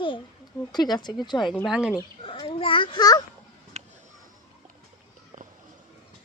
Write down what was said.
ঠিক আছে, কিছু হয়নি, ভাঙেনি। দেখো।